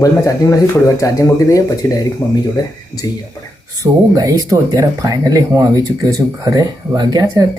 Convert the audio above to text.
મોબાઈલમાં ચાર્જિંગ નથી, થોડી વાર ચાર્જિંગ મૂકી દઈએ, પછી ડાયરેક્ટ મમ્મી જોડે જઈએ આપણે. સો ગાઈસ, તો અત્યારે ફાઇનલી હું આવી ચૂક્યો છું ઘરે. વાગ્યા છે.